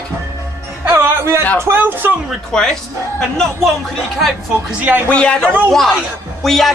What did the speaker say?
Alright, we had 12 song requests and not one could he cater for because he ain't. We had one. We had.